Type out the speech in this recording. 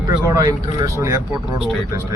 Kempegowda international airport road ಹೋಗುತ್ತೆ.